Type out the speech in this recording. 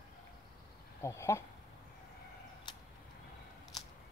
Oho.